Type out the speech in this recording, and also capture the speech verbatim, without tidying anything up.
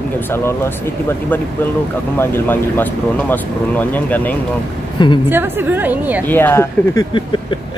Nggak bisa lolos. Eh tiba-tiba dipeluk. Aku manggil-manggil Mas Bruno, Mas Bruno-nya nggak nengok. Siapa sih Bruno ini ya? Iya.